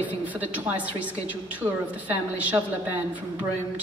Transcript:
For the twice rescheduled tour of the Family Shoveller Band from Broome